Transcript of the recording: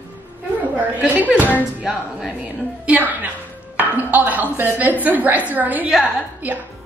We were learning. Good thing we learned young, I mean. Yeah, I know. All the health benefits of Rice-A-Roni. Yeah. Yeah.